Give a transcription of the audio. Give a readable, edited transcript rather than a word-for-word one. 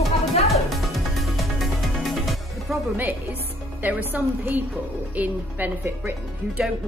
Have a go. The problem is, there are some people in Benefit Britain who don't